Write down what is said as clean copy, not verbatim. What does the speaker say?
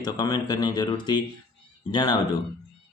તો કમેન્ટ કરીને જરૂરથી જણાવજો.